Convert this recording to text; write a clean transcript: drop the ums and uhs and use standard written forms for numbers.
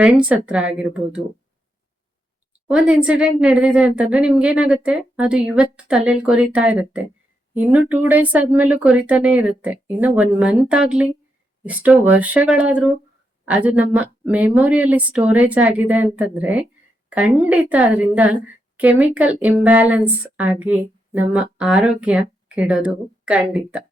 Friends ಹತ್ರ ಆಗಿರ್ಬೋದು. ಒಂದು ಇನ್ಸಿಡೆಂಟ್ ನಡೆದಿದೆ ಅಂತಂದ್ರೆ ನಿಮ್ಗೇನಾಗುತ್ತೆ, ಅದು ಇವತ್ತು ತಲೆಯಲ್ಲಿ ಕೊರಿತಾ ಇರುತ್ತೆ, ಇನ್ನು 2 ಡೇಸ್ ಆದ್ಮೇಲೂ ಕೊರಿತಾನೆ ಇರುತ್ತೆ, ಇನ್ನು 1 ಮಂತ್ ಆಗ್ಲಿ, ಎಷ್ಟೋ ವರ್ಷಗಳಾದ್ರೂ ಅದು ನಮ್ಮ ಮೆಮೊರಿಯಲ್ಲಿ ಸ್ಟೋರೇಜ್ ಆಗಿದೆ ಅಂತಂದ್ರೆ ಖಂಡಿತ ಅದರಿಂದ ಕೆಮಿಕಲ್ ಇಂಬ್ಯಾಲೆನ್ಸ್ ಆಗಿ ನಮ್ಮ ಆರೋಗ್ಯ ಕೆಡೋದು ಖಂಡಿತ.